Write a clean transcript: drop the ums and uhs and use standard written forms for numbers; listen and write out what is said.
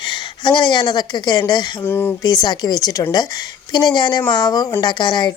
അങ്ങനെ ഞാനതൊക്കെ കേണ്ട് പീസാക്കി വെച്ചിട്ടുണ്ട്. പിന്നെ ഞാൻ മാവ് ഉണ്ടാക്കാനായിട്ട്.